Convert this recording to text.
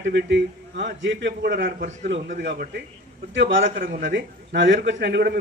Activity, GPF కూడా రాని పరిస్థితిలో ఉన్నది కాబట్టి కొద్దిగా బాధాకరంగా ఉన్నది. నా దగ్గరకు వచ్చిన అన్ని కూడా.